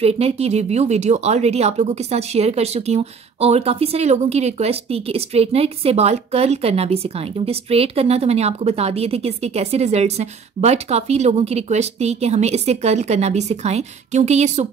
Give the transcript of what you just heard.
Straightener की review video already आप लोगों के साथ शेयर कर चुकी हूँ और काफ़ी सारे लोगों की रिक्वेस्ट थी कि स्ट्रेटनर से बाल कर्ल करना भी सिखाएं, क्योंकि स्ट्रेट करना तो मैंने आपको बता दिए थे कि इसके कैसे रिजल्ट्स हैं, बट काफ़ी लोगों की रिक्वेस्ट थी कि हमें इससे कर्ल करना भी सिखाएं क्योंकि ये।